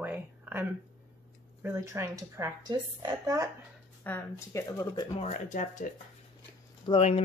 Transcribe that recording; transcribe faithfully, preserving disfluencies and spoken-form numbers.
Way. I'm really trying to practice at that, um, to get a little bit more adept at blowing them.